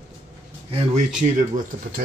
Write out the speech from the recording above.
And we cheated with the potato.